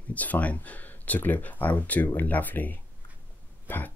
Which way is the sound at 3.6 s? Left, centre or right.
Left.